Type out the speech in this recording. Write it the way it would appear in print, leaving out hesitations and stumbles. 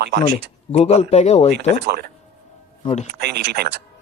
ನೋಡಿ, ಗೂಗಲ್ ಪೇಗೆ ಹೋಯ್ತು. Payment methods loaded. ನೋಡಿ. Paying EG payment.